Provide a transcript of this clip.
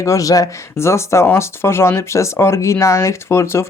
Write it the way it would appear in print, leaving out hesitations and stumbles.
Że został on stworzony przez oryginalnych twórców.